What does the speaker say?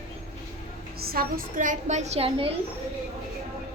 Subscribe my channel.